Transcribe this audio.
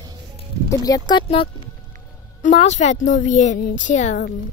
Det bliver godt nok meget svært, når vi er til at.